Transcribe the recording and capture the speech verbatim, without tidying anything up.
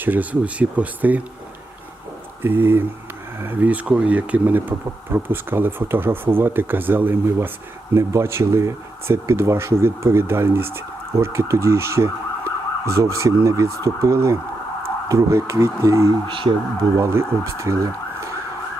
Через усі пости. І військові, які мене пропускали фотографувати, казали: "Ми вас не бачили, це під вашу відповідальність". Орки тоді ще зовсім не відступили, друге квітня, і ще бували обстріли.